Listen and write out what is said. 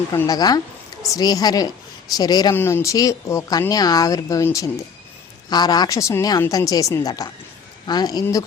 ఉంటుండగా శ్రీహరి శరీరం నుంచి ఓ కన్య ఆవిర్భవించింది. ఆ రాక్షసుని అంతం చేసిందట. ఇందుకు.